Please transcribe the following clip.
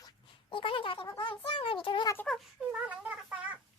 이거는 제가 대부분 시향을 위주로 해가지고 한번 만들어봤어요.